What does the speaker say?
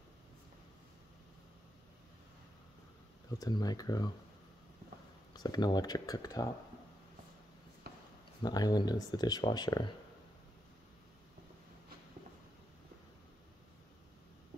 Built-in micro. Looks like an electric cooktop. And the island is the dishwasher.